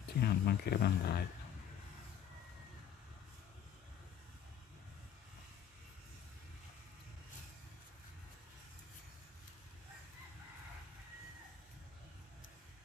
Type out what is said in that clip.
Tiến hành băng keo băng lại.